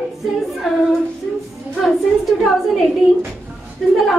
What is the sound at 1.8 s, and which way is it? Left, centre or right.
A woman's voice, centre.